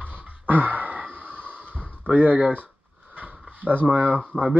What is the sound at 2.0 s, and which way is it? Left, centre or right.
Speech, right.